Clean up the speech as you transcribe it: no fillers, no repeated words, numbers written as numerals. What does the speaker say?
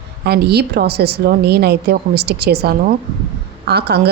And ఈ ప్రాసెస్లో నేనైతే ఒక మిస్టేక్ చేశాను. ఆ కంగారు.